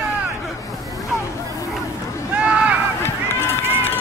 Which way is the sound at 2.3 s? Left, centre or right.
Centre.